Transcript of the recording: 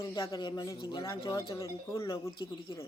சர்க்கரையை மெலிச்சிங்கன்னா சோற்றுல கூழில் ஊற்றி குடிக்கிறது.